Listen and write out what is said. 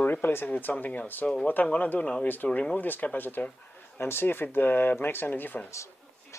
Replace it with something else. So what I'm going to do now is to remove this capacitor and see if it makes any difference.